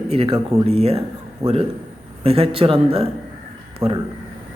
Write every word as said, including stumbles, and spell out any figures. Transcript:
இருக்கக்கூடிய ஒரு மிகச்சிறந்த பொருள்.